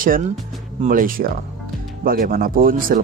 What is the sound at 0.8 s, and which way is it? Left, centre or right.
A man's voice, right.